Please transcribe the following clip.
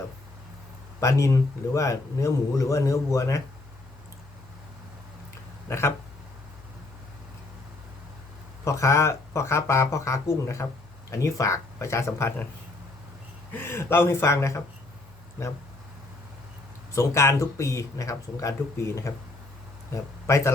ปลานิลหรือว่าเนื้อหมูหรือว่าเนื้อวัวนะ ครับ พ่อค้าปลาพ่อค้ากุ้งนะครับ อันนี้ฝากประชาสัมพันธ์นะ เล่าให้ฟังนะครับ สงกรานต์ทุกปีนะครับ สงกรานต์ทุกปีนะครับ ไปต